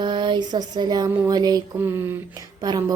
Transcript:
Guys, അസ്സലാമു അലൈക്കും. പറമ്പ്.